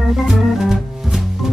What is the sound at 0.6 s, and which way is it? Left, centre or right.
Music, centre.